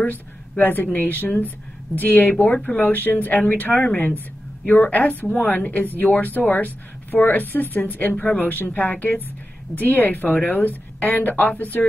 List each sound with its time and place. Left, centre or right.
0.0 s a woman's voice: left
2.4 s speech: left
2.8 s speech: left